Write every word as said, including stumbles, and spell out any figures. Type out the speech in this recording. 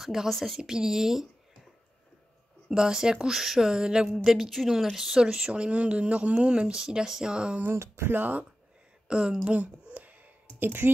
Grâce à ces piliers. Bah, c'est la couche euh, là où d'habitude on a le sol sur les mondes normaux, même si là c'est un monde plat. Euh, bon. Et puis